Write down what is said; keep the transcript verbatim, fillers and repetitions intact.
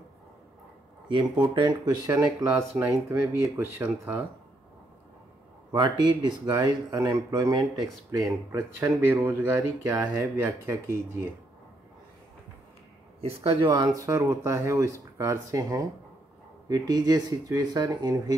ये important question है, class ninth में भी ये क्वेश्चन था। What is disguised unemployment, explain. प्रच्छन्न बेरोजगारी क्या है, व्याख्या कीजिए। इसका जो आंसर होता है वो इस प्रकार से है। It is a situation in which